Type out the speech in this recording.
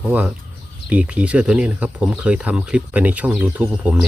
เพราะว่า ปีกผีเสื้อตัวนี้นะครับผมเคยทำคลิปไปในช่อง YouTube ของผมเนี่ย